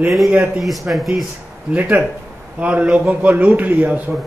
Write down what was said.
ले लिया 30-35 लीटर और लोगों को लूट लिया उस वक्त।